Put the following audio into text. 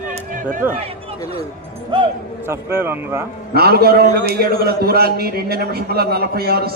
పెట్టు. సబ్స్క్రైబ్ అన్నరా? నాలుగో రౌండ్ 1000 అడుగుల దూరాన్ని 2 నిమిషముల 46.